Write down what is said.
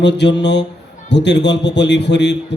জন্য ভূতের গল্প বলি।